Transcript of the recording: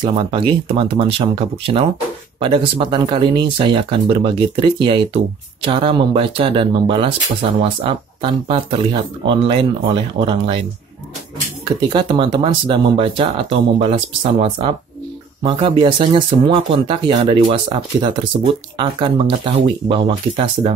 Selamat pagi teman-teman Syam Kapuk Channel. Pada kesempatan kali ini saya akan berbagi trik, yaitu cara membaca dan membalas pesan WhatsApp tanpa terlihat online oleh orang lain. Ketika teman-teman sedang membaca atau membalas pesan WhatsApp, maka biasanya semua kontak yang ada di WhatsApp kita tersebut akan mengetahui bahwa kita sedang